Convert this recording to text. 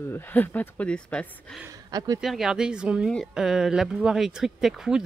Pas trop d'espace. À côté, regardez, ils ont mis la bouilloire électrique Techwood.